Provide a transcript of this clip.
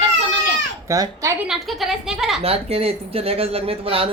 काय? काय बी नाटकं करायचं नाही बरं. नाटके नाही, तुमच्या लेकाच लग्न आहे, तुम्हाला आनंद.